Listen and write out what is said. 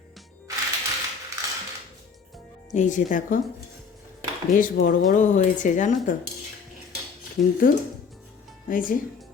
এই যে দেখো, বেশ বড় বড় হয়েছে জানো তো, কিন্তু এই যে।